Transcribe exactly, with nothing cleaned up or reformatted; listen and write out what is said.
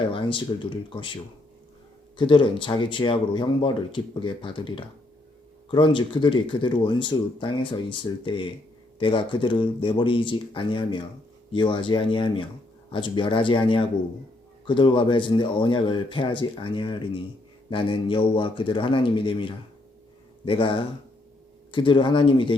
안식을 누릴 것이요 그들은 자기 죄악으로 형벌을 기쁘게 받으리라. 그런즉 그들이 그들의 원수 땅에서 있을 때에 내가 그들을 내버리지 아니하며 미워하지 아니하며 아주 멸하지 아니하고 그들과 맺은 내 언약을 폐하지 아니하리니 나는 여호와 그들의 하나님이 됨이라. 내가 그들의 하나님이.